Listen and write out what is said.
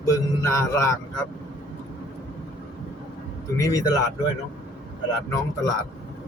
บึงนารางครับ ตรงนี้มีตลาดด้วยเนาะตลาดน้องตลาด